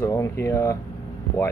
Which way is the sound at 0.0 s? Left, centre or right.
Centre.